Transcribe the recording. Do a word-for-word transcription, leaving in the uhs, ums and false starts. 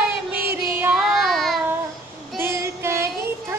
मेरे आ, दिल कहीं।